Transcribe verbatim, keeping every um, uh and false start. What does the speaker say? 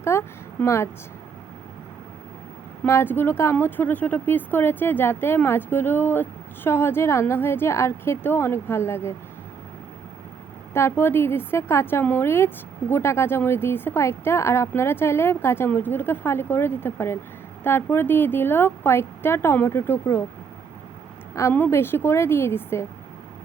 মাছ। মাছগুলোকে আম্মু ছোট ছোট পিস করেছে যাতে মাছগুলো সহজে রান্না হয়ে যায় আর খেতেও অনেক ভালো লাগে। তারপর দিয়ে দিচ্ছে কাঁচামরিচ, গোটা কাঁচামরিচ দিয়েছে কয়েকটা, আর আপনারা চাইলে কাঁচামরিচগুলোকে ফালি করে দিতে পারেন। তারপরে দিয়ে দিল কয়েকটা টমেটো টুকরো, আম্মু বেশি করে দিয়ে দিছে।